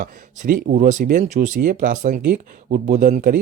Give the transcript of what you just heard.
શ્રી ઉર્વશીબેન જોશીએ પ્રાસંગિક ઉદ્બોધન કરી.